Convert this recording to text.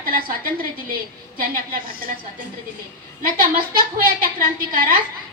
भारताला स्वातंत्र्य दिले, ज्यांनी आपल्या भारताला स्वातंत्र्य दिले. नतमस्तक होया त्या क्रांतिकारास.